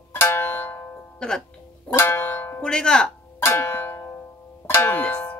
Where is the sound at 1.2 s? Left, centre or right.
Centre.